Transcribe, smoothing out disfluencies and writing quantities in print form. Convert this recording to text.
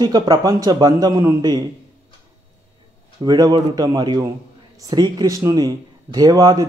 భౌతిక ప్రపంచ బంధము నుండి విడవడుట మరియు శ్రీకృష్ణుని దేవాది.